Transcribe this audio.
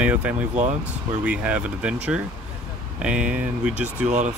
Mayo Family Vlogs, where we have adventure and we just do a lot of